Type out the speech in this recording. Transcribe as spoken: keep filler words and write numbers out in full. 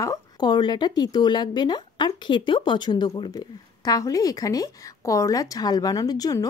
করলাটা তিতেও লাগবে না আর খেতেও পছন্দ করবে। তাহলে এখানে করলার ঝাল বানানোর জন্য।